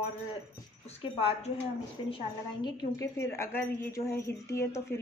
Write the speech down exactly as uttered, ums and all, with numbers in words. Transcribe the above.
और उसके बाद जो है हम इस पर निशान लगाएंगे, क्योंकि फिर अगर ये जो है हिलती है तो फिर।